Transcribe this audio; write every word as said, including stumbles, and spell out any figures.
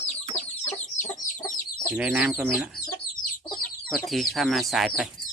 อยู่ในน้ำก็มีละ โทษทีข้ามาสายไป